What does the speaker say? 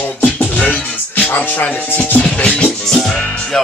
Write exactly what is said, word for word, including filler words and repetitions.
Won't beat the ladies. I'm trying to teach the babies. Yo.